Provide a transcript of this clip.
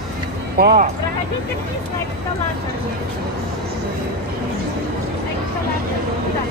Па! Проходите вниз на эскалатор. На эскалатор. Сюда.